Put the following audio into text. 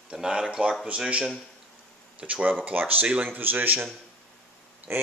The 9 o'clock position, the 12 o'clock sealing position,